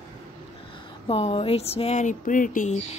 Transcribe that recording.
Wow, it's very pretty.